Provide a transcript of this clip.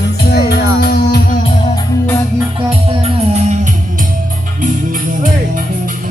Iya. Kuagi katana.